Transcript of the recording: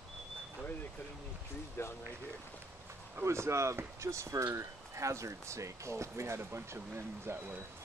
Why are they cutting these trees down right here? That was just for hazard's sake. We had a bunch of limbs that were.